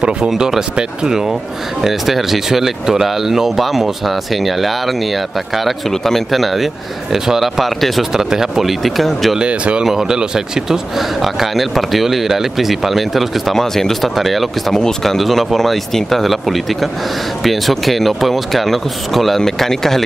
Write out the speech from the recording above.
Profundo respeto. Yo en este ejercicio electoral no vamos a señalar ni a atacar absolutamente a nadie, eso hará parte de su estrategia política. Yo le deseo el mejor de los éxitos acá en el Partido Liberal y principalmente a los que estamos haciendo esta tarea. Lo que estamos buscando es una forma distinta de hacer la política. Pienso que no podemos quedarnos con las mecánicas